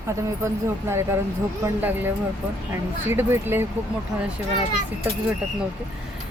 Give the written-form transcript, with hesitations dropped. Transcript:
आता मी पण झोपणार आहे, कारण झोप पण लागले भरपूर आणि सीट भेटले हे खूप मोठं नशीब आहे. आता सीटच भेटत नव्हते.